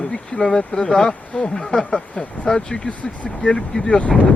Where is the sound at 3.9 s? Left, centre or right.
Left.